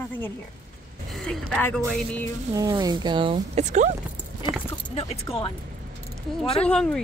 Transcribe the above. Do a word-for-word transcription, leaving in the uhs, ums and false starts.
Nothing in here. Take the bag away, Neve. There we go. It's gone. It's go- no, it's gone. I'm so hungry.